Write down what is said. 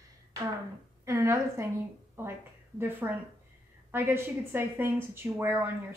And another thing, you like different, I guess you could say things that you wear on your